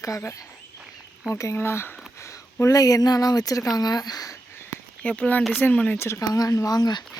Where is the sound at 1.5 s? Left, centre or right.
Left.